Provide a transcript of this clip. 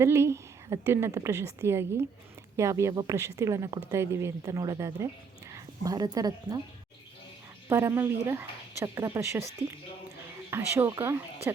ಅಲ್ಲಿ ಅತ್ಯುನ್ನತ ಪ್ರಶಸ್ತಿಯಾಗಿ ಯಾವ ಯಾವ ಪ್ರಶಸ್ತಿಗಳನ್ನು ಕೊಡ್ತಾ ಇದ್ದೀವಿ ಅಂತ ನೋಡೋದಾದರೆ, ಭಾರತ ರತ್ನ, ಪರಮವೀರ ಚಕ್ರ ಪ್ರಶಸ್ತಿ, ಅಶೋಕ.